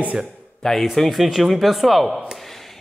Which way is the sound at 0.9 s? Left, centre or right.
Centre.